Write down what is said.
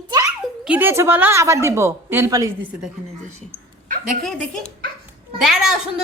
কি দিয়েছো বলো, আবার দিব। নেল পালিশ দিছে, দেখেন এই যে সে। দেখি দেখি, দাঁড়াও সুন্দর।